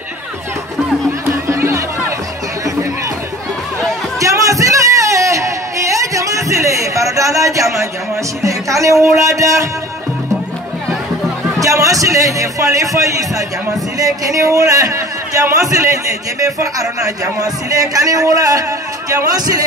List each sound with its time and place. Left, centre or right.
1.5 s music: right
4.2 s a sound: right
8.5 s music: right
9.3 s a man's voice: right
11.6 s a man's voice: right